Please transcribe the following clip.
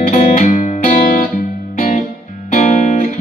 (no speech)